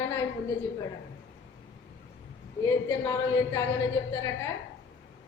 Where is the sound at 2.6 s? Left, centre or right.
Centre.